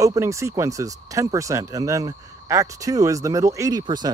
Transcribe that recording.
Opening sequence is 10%, and then Act 2 is the middle 80%.